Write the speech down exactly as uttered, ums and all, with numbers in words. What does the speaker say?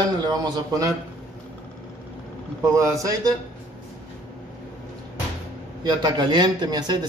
Le vamos a poner un poco de aceite. Ya está caliente mi aceite.